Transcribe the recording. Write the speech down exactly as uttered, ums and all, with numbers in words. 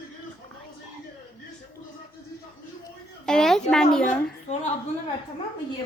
Evet, ben diyorum. Sonra ablana ver, tamam mı? Ye.